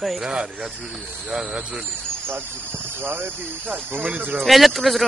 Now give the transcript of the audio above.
რა არის, რა ძვირია, რა ძველია? ძრავები ისა. რომელი ძრავი? ელექტროძრავი.